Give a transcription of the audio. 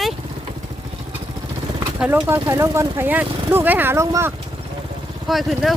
ข่อยลงก่อนข่อยลงก่อนข่อยย่านลูกไอ้หาลงบ่ ค่อยขึ้นเด้อ